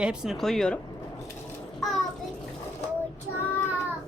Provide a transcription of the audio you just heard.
Hepsini koyuyorum. Abi.